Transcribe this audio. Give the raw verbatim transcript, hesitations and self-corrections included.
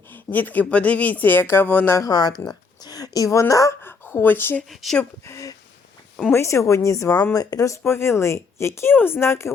Дітки, подивіться, яка вона гарна. І вона хоче, щоб ми сьогодні з вами розповіли, які ознаки.